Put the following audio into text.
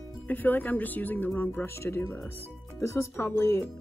I feel like I'm just using the wrong brush to do this. This was probably